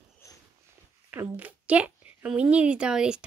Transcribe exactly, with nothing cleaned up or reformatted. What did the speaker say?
And get and we nearly die this time.